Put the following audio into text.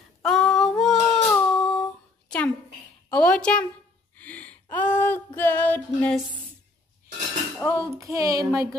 Oh, wow. Jump. Oh, jump. Oh, goodness. Okay, my.